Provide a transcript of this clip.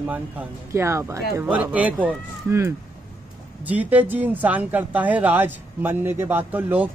सलमान खान है। क्या बात है। और एक और, जीते जी इंसान करता है राज, मरने के बाद तो लोग।